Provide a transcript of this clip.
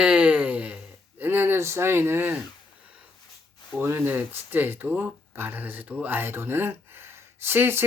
네, 내년에 사인은 오늘의 진짜에도 말하지도 아이도는.